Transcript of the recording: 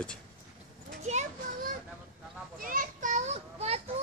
Человек-паук.